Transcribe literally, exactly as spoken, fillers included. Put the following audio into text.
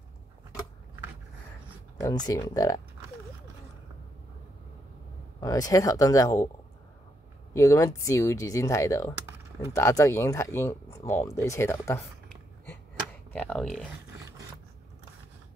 今次唔得啦。我車頭燈真係好，要咁樣照住先睇到，打側已經睇已經望唔到啲車頭燈，搞嘢。